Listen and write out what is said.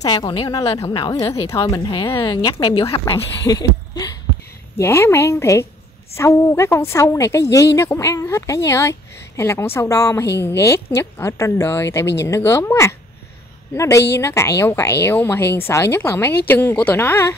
Sao, còn nếu nó lên không nổi nữa thì thôi mình hãy ngắt đem vô hấp ăn. Dã man thiệt. Sâu, cái con sâu này cái gì nó cũng ăn hết cả nhà ơi. Hay là con sâu đo mà Hiền ghét nhất ở trên đời, tại vì nhìn nó gớm quá à. Nó đi nó cẹo cẹo, mà Hiền sợ nhất là mấy cái chân của tụi nó.